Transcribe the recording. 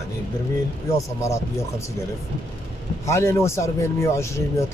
يعني البرميل يوصل مرات 150 ألف. حاليا هو سعره بين 120.